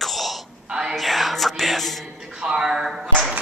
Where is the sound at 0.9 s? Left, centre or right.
Centre.